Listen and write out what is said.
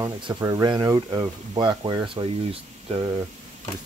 Except for I ran out of black wire, so I used just